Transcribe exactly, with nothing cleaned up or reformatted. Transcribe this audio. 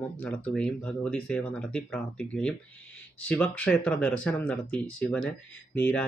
നടത്തുകയും ഭഗവതി സേവ നടത്തി പ്രാർത്ഥിക്കുകയും ശിവക്ഷേത്ര ദർശനം നടത്തി ശിവന് നീരാ.